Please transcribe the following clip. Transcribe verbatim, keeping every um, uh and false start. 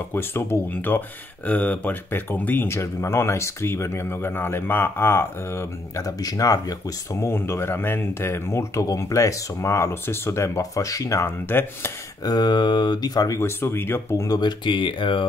A questo punto, eh, per, per convincervi, ma non a iscrivermi al mio canale, ma a, eh, ad avvicinarvi a questo mondo veramente molto complesso ma allo stesso tempo affascinante, eh, di farvi questo video appunto perché eh,